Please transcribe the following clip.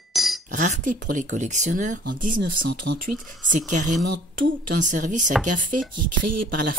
Rareté pour les collectionneurs, en 1938, c'est carrément tout un service à café qui est créé par la